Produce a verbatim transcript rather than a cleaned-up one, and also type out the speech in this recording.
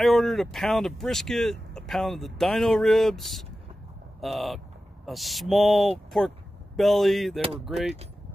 I ordered a pound of brisket, a pound of the dino ribs, uh, a small pork belly. They were great.